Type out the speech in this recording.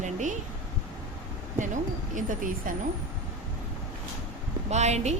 అండి, నేను ఇంత తీసాను. బాయ్ అండి.